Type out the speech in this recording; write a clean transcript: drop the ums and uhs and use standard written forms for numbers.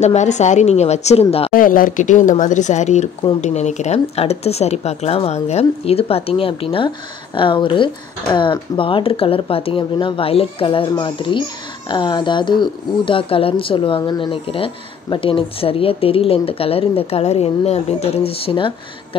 இந்த மாதிரி சாரீ நீங்கள் வச்சுருந்தா எல்லாருக்கிட்டேயும் இந்த மாதிரி சாரீ இருக்கும் அப்படின்னு நினைக்கிறேன். அடுத்த சாரீ பார்க்கலாம் வாங்க. இது பார்த்தீங்க அப்படின்னா ஒரு பார்டர் கலர் பார்த்தீங்க அப்படின்னா வயலட் கலர் மாதிரி, அதாவது ஊதா கலர்னு சொல்லுவாங்கன்னு நினைக்கிறேன். பட் எனக்கு சரியாக தெரியல இந்த கலர். இந்த கலர் என்ன அப்படின்னு தெரிஞ்சிச்சுன்னா.